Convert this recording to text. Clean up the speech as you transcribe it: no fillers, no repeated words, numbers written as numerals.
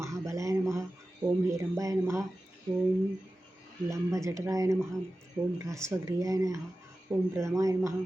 మహాబలాయ నమః. ఓం హేరంబాయ నమః. ఓం లంబజఠరాయ నమః. ఓం హ్రస్వగ్రియాయ నమః. ఓం ప్రథమాయ నమః.